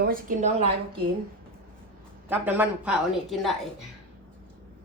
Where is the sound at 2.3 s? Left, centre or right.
Centre.